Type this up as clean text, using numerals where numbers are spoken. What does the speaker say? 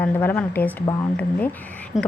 అందువల్ల మనకు టేస్ట్ బాగుంటుంది. ఇంకా.